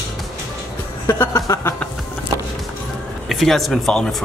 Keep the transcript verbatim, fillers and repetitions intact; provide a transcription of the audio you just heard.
If you guys have been following me for